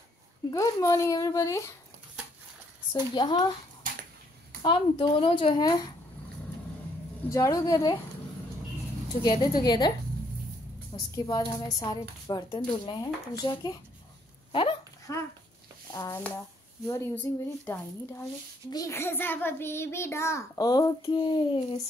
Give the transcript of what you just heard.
Good morning everybody. So यहाँ हम दोनों जो है झाड़ू कर रहे टुगेदर। उसके बाद हमें सारे बर्तन धुलने हैं पूजा के, है ना? हाँ। And you are using very tiny झाड़ू because I'm a baby now. Okay.